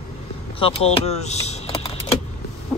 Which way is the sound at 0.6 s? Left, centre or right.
Centre.